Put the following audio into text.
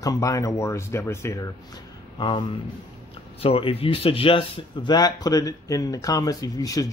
Combiner Wars Devastator. So if you suggest that, put it in the comments. If you should.